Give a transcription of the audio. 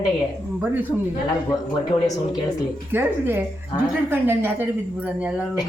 ಗಂಟೆಗೆ. ಬರ್ಲಿ ಸುಮ್ಮನೆ. ಎಲ್ಲರೂ ಗೊರಕೆ ಹೊಡೆಯೋ ಸೌಂಡ್ ಕೇಳಿಸ್ಲಿ. ಕೇಳಿಸ್ಲಿ. ಜುಟ್ಟಿಡ್ಕೊಂಡು ನನ್ನ ಯಾತಡೆ ಬಿದ್ದುಬಿಡೋಣ ಎಲ್ಲರೂ.